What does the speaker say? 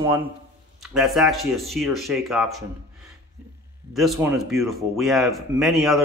One that's actually a cedar shake option. This one is beautiful. We have many other